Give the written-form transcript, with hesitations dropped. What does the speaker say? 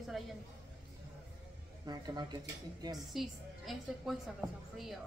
La Jenny. No, que mal que sí, sí. Sí, este cuesta que se enfríe.